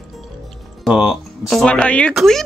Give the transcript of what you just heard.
So, what are you cleaning?